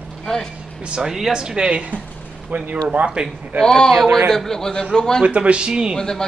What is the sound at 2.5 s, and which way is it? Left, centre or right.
Speech, right.